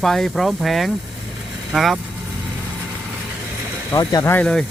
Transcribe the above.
ไฟพร้อมแผง นะครับ เราจัดให้เลย